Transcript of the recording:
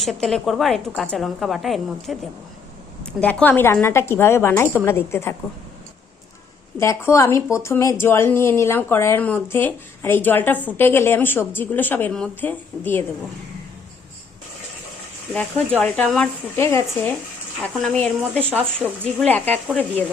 সর্ষের তেলে করবো, আর একটু কাঁচা লঙ্কা বাটা এর মধ্যে দেবো। দেখো আমি রান্নাটা কিভাবে বানাই, তোমরা দেখতে থাকো। দেখো আমি প্রথমে জল নিয়ে নিলাম কড়াইয়ের মধ্যে, আর এই জলটা ফুটে গেলে আমি সবজিগুলো সব এর মধ্যে দিয়ে দেবো। দেখো জলটা আমার ফুটে গেছে, এখন আমি এর মধ্যে সব সবজিগুলো এক এক করে দিয়ে দেবো।